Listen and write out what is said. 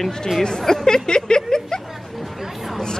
Orange juice.